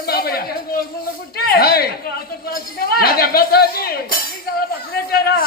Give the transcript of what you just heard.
బాబయ్య. గోల్ముళ్ళు కుట్టి ఏయ్. నా దెబ్బ. నీకు అలా పక్కనెట్టారా?